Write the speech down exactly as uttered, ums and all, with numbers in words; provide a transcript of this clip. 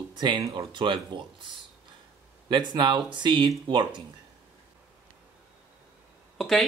ten or twelve volts. Let's now see it working. Okay.